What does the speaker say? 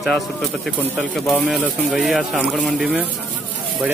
50 रुपये प्रति क्विंटल के भाव में लहसुन गई है आज शामगढ़ मंडी में। बढ़िया।